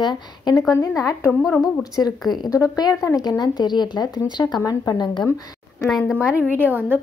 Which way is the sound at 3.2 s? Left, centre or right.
Left.